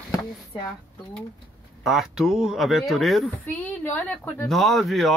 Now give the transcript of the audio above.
Esse é Arthur. Arthur, aventureiro. Meu filho, olha quando eu 9